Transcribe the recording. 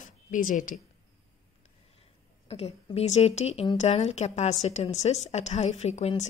BJT. Okay, BJT internal capacitances at high frequency.